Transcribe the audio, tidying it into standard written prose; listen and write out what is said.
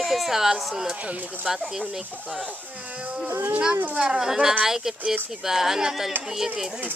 के सवाल सुनत हमनी के बात केहू नहीं के करत। ना नहाए के एथी बा, ना तनी पिए के एथी।